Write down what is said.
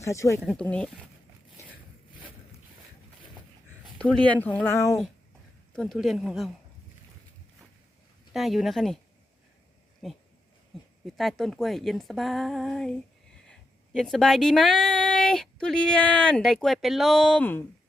ค่ะช่วยกันตรงนี้ ทุเรียนของเรา ต้นทุเรียนของเรา ได้อยู่นะคะนี่ นี่ อยู่ใต้ต้นกล้วย เย็นสบาย เย็นสบายดีไหมทุเรียนได้กล้วยเป็นลม